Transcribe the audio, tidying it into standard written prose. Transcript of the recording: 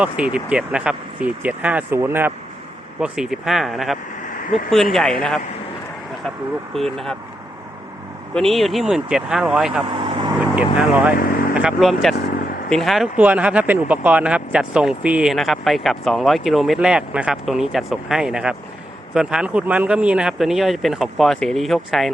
วก 47 นะครับ 4750 นะครับ พวก 45 นะครับ ลูกปืนใหญ่นะครับ นะครับดูลูกปืนนะครับ ตัวนี้อยู่ที่ 17,500 ครับ 17,500 นะครับ รวมจัดสินค้าทุกตัวนะครับ ถ้าเป็นอุปกรณ์นะครับ จัดส่งฟรีนะครับ ไปกับ 200 กิโลเมตรแรกนะครับ ตรงนี้จัดส่งให้นะครับ ส่วนผานขุดมันก็มีนะครับ ตัวนี้ก็จะเป็นของปอเสรีโชคชัย